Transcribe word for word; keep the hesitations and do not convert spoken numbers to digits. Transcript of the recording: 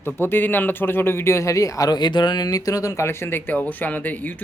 তো প্রতিদিন আমরা ছোট ছোট ভিডিও ছাড়ি। আরও এই ধরনের নিত্য নতুন কালেকশন দেখতে অবশ্যই আমাদের ইউটিউব।